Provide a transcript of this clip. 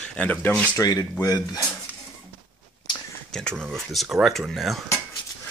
And I've demonstrated with, can't remember if this is the correct one now.